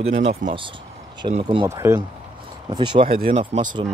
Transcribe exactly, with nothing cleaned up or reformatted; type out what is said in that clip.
هنا في مصر، عشان نكون واضحين، مفيش واحد هنا في مصر.